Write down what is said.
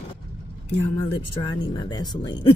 Y'all, my lips dry. I need my Vaseline.